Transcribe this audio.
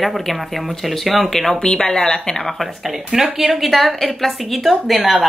Porque me hacía mucha ilusión, aunque no viva la alacena bajo la escalera. No quiero quitar el plastiquito de nada.